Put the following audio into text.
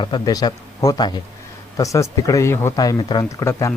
भारतात देशात होत आहे, तसंच तिकडेही होत आहे मित्रांनो. तिकडं त्यांना.